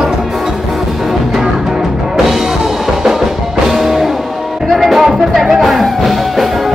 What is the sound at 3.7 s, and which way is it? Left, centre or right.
Music, centre.